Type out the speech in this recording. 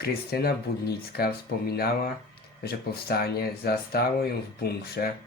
Krystyna Budnicka wspominała, że powstanie zastało ją w bunkrze.